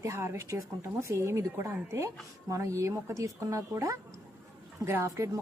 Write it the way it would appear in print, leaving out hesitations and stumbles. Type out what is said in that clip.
Harvest చేసుకుంటామో same ఇది కూడా అంతే. మనం ఏ మొక్క తీసుకున్నా కూడా గ్రాఫ్టెడ్.